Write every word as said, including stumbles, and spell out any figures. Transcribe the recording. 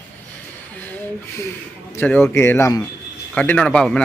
சரி, ஓகே, எல்லாம் கட்டினோட பாப்போம்.